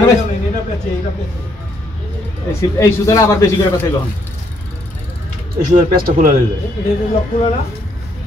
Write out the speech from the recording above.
এই সুতাটা আবার বেশি করে পেঁচাইবে এখন। এই সুতার পেঁচটা খোলা লেগে। এটা লক খোলা না।